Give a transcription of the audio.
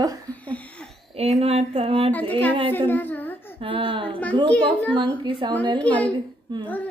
ಏನು ಮಾಡ್ತಾ ಏನಾಯ್ತು? ಹಾಂ, group of monkeys. ಅವನೆಲ್ಲಿ ಮಲಗಿ.